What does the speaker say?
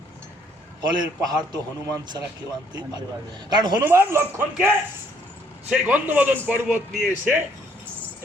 ফলের পাহাড় তো হনুমান ছাড়া কেউ আনতে পারবে না। কারণ হনুমান লক্ষ্মণকে সেই গন্ধমাদন পর্বত নিয়ে এসে।